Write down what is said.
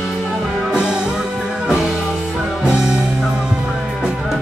We're all working on ourselves, and we're praying that.